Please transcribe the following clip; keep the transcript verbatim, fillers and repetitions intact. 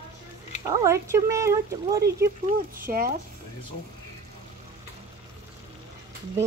Oh, tomato. What did you put, Chef? Basil.